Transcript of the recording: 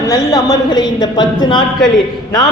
நல்ல அமல்களை இந்த 10 நாட்களில் நாம்.